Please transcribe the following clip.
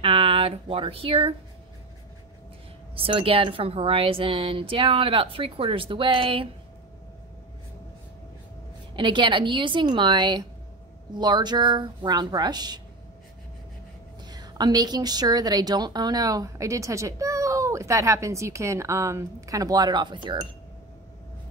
Add water here. So again, from horizon down about 3/4 of the way. And again, I'm using my larger round brush. I'm making sure that I don't, oh no, I did touch it. No, if that happens, you can kind of blot it off with your